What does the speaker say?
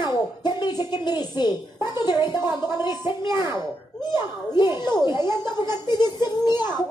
Che mi dici, chi mi dissi? Ma tu ti rendi contu ca mi dissi miau? Miau, e allura, e dopu ca ti dissi miau,